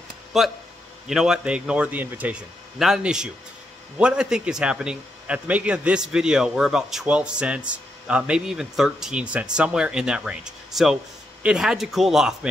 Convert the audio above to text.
But you know what? They ignored the invitation. Not an issue. What I think is happening at the making of this video, we're about 12 cents, maybe even 13 cents, somewhere in that range. So it had to cool off, man.